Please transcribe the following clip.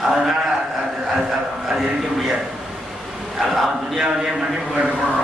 அதனால அது அது அது இருக்க முடியாது. அவன் துனியாவிலேயே மன்னிப்பு கேட்டுக்கொள்ளணும்.